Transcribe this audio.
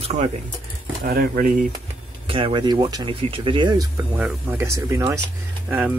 Subscribing. I don't really care whether you watch any future videos, but I guess it would be nice.